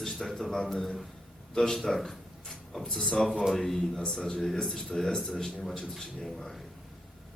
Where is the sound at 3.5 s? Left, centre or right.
Centre.